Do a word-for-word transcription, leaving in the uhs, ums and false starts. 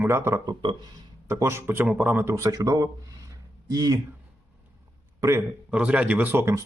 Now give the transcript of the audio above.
Акумулятора, тобто також по цьому параметру все чудово. І при розряді високим.